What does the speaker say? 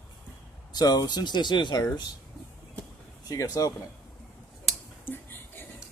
So, since this is hers, she gets to open it.